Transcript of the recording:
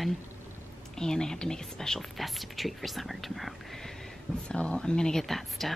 And I have to make a special festive treat for summer tomorrow. So I'm gonna get that stuff.